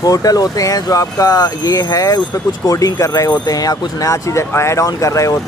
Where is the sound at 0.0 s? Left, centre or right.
Left.